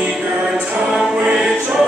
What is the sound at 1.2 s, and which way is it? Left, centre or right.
Music, centre.